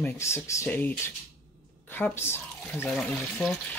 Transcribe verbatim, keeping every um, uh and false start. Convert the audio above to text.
Make six to eight cups because I don't use a full.